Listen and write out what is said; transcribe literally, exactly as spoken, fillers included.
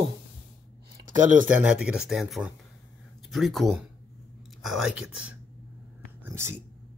It's got a little stand. I had to get a stand for him. It's pretty cool. I like it. Let me see.